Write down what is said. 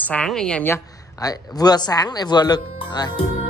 Sáng anh em nhé. Đấy, vừa sáng lại vừa lực. Đây.